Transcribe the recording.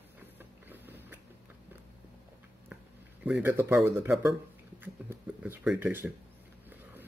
When you get the part with the pepper, it's pretty tasty.